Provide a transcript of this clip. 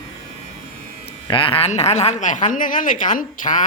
หันไป หันอย่างนั้นเลยกัน ช้า